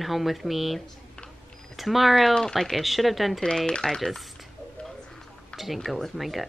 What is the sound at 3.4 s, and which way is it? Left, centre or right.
Speech, left.